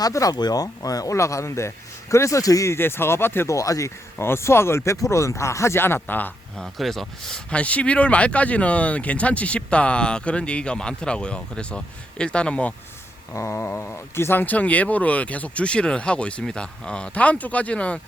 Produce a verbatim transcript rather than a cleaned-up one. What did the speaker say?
올라가더라고요. 예, 올라가는데 그래서 저희 이제 사과밭에도 아직 어, 수확을 백 퍼센트는 다 하지 않았다. 어, 그래서 한 십일월 말까지는 괜찮지 싶다, 그런 얘기가 많더라고요. 그래서 일단은 뭐 어, 기상청 예보를 계속 주시를 하고 있습니다. 어, 다음 주까지는.